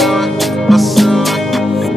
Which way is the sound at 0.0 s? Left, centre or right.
Centre.